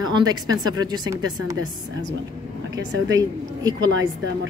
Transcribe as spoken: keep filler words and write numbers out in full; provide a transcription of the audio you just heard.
On the expense of reducing this and this as well. Okay, so they equalize the.